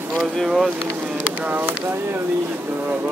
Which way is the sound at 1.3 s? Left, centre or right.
Right.